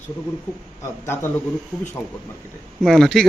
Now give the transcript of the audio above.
ছোট গরু খুব দাঁতালো গরু খুবই সংকট মার্কেটে। না না, ঠিক।